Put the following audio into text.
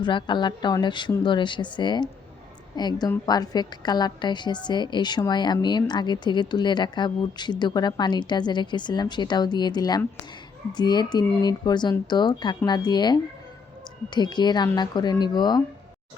কালারটা অনেক সুন্দর এসেছে, একদম পারফেক্ট কালারটা এসেছে। এই সময় আমি আগে থেকে তুলে রাখা বুট সিদ্ধ করা পানিটা যে রেখেছিলাম সেটাও দিয়ে দিলাম। দিয়ে 3 মিনিট পর্যন্ত ঢাকনা দিয়ে ঢেকে রান্না করে নিব।